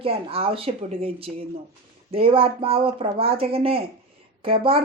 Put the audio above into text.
ആവശ്യപ്പെടുകയും ചെയ്യുന്നു. ദൈവാത്മാവ് പ്രവാചകനെ കെബാർ